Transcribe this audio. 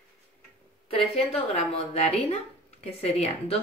300 gramos de harina, que serían 2